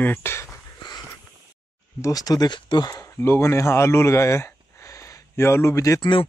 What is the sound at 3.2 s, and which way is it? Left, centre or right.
Speech, left.